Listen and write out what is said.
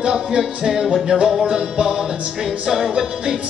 Off your tail when you roar and bawl and scream, sir, with leaps.